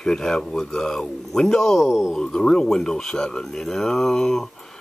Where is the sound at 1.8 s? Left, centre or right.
Centre.